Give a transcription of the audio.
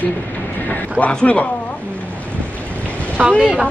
와, 소리 봐.